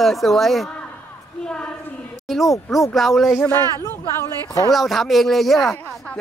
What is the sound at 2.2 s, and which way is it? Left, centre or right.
Speech, centre.